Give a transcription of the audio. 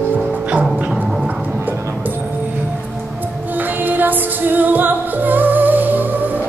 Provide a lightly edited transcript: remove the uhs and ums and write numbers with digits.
Lead us to a place.